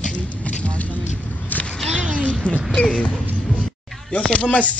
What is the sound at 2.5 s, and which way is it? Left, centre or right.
Music, left.